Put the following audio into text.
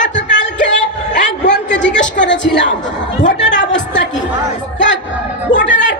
গতকালকে এক বোনকে জিজ্ঞেস করেছিলাম ভোটের অবস্থা কি, ভোটের আর